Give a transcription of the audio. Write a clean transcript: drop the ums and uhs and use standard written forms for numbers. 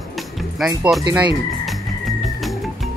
949.